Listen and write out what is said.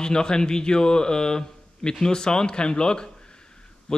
Noch ein Video mit nur Sound, kein Vlog, wo